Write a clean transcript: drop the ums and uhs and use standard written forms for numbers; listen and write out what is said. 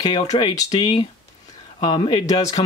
Ultra HD. It does come